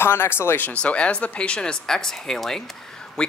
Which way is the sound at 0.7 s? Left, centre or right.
Left.